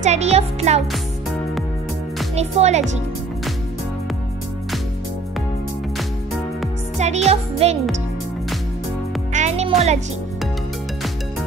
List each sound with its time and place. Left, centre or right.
0.0 s music: centre
2.3 s music: centre
7.0 s music: centre
9.3 s music: centre